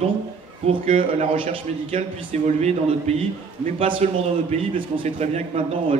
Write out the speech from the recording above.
Pour que la recherche médicale puisse évoluer dans notre pays, mais pas seulement dans notre pays, parce qu'on sait très bien que maintenant